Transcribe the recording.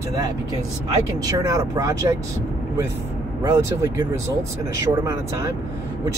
To that, because I can churn out a project with relatively good results in a short amount of time, which